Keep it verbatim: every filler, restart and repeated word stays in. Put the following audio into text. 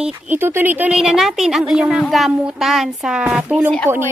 Itutuloy-tuloy na natin ang iyong gamutan sa tulong po ni